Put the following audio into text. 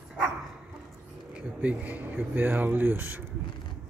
Köpek köpeğe havlıyor.